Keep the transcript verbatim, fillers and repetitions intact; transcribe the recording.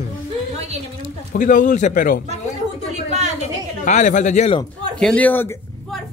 No, Jenny, a mí no me gusta. Un poquito dulce, pero... Es un tulipán, desde que lo... Ah, le falta hielo. ¿Quién dijo que...?